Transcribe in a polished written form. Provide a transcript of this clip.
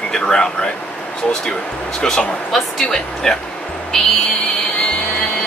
Get around, right? So let's do it. Let's go somewhere. Let's do it. Yeah. And.